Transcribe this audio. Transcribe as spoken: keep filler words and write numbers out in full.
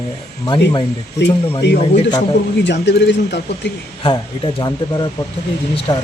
মানি minded, প্রচণ্ড মানি minded. এই অবৈধ টাকা সম্পর্ক কি জানতে পেরে গেছেন তারপর থেকে? হ্যাঁ, এটা জানতে পারার পর থেকে এই জিনিসটা।